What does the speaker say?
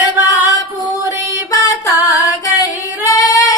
पूरी बता गई रे।